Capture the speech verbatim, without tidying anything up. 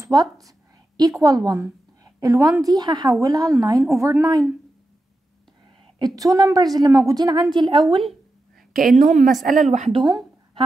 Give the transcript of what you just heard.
What equal one. ال one دي هحولها ل nine over nine. ال two numbers اللي موجودين عندي الأول كأنهم مسألة لوحدهم.